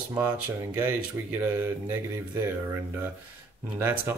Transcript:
March and engaged, we get a negative there, and that's not